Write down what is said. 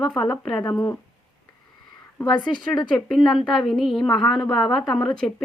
ఫలప్రదము. వశిష్ఠుడు చెప్పిందంతా విని, మహానుభావ, తమరు చెప్పిన